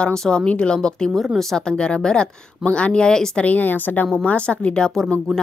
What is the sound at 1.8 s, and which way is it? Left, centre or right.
Speech, left.